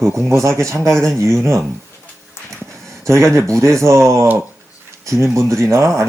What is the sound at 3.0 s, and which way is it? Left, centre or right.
Speech, right.